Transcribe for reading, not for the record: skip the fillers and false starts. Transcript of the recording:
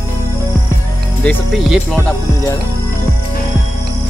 देख सकते हैं ये प्लॉट आपको मिल जाएगा।